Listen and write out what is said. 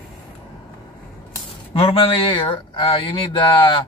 Normally, you need the